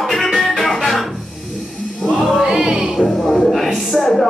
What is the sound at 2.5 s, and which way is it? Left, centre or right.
Music, centre.